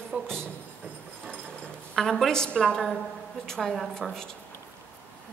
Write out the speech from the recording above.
Folks. And I'm going to splatter, I'm going to try that first.